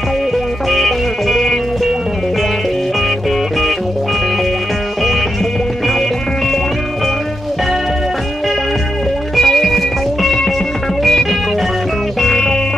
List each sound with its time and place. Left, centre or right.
0.7 s music: centre
9.4 s music: centre
12.2 s music: centre